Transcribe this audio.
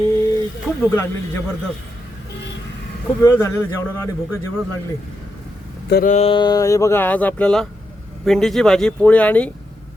खूप भूक लागलेली जबरदस्त. खूप वेळ झालेला जेवणाला आणि भूक जबरदस्त लागली. तर हे बघा, आज आपल्याला भेंडीची भाजी, पोळी आणि.